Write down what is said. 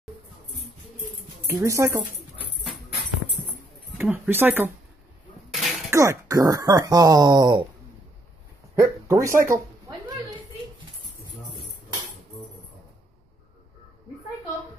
Get recycle. Come on, recycle. Good girl. Here, go recycle. One more, Lucy. Recycle.